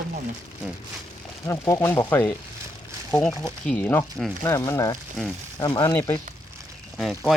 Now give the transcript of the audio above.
น้ำก๊กมันบ่ค่อยคงที่เนาะ น้ำมันนะ น้ำอันนี้ไป เออ ก้อย